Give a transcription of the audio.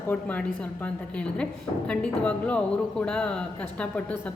Support ಮಾಡಿ ಸ್ವಲ್ಪ ಅಂತ ಕೇಳಿದ್ರೆ ಖಂಡಿತವಾಗ್ಲೂ ಅವರು ಕೂಡ ಕಷ್ಟಪಟ್ಟು.